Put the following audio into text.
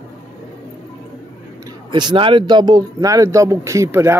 It's not a double keeper. That